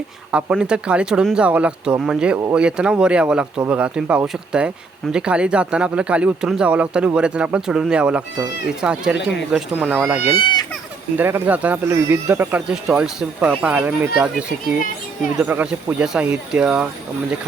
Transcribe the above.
आपण इथं खाली चढून जावं लागतो, म्हणजे येताना वर यावं लागतो. बघा, तुम्ही पाहू शकताय, म्हणजे खाली जाताना आपल्याला खाली उतरून जावं लागतं आणि वर येताना आपण चढून यावं लागतं. याचं आश्चर्याची गोष्ट म्हणावं लागेल. मंदिराकडे जाताना आपल्याला विविध प्रकारचे स्टॉल्स पाहायला मिळतात, जसे की विविध प्रकारचे पूजा साहित्य, म्हणजे.